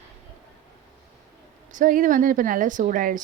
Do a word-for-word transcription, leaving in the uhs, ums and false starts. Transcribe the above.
So இது வந்து இப்போ நல்லா சூடாயிடுச்சு.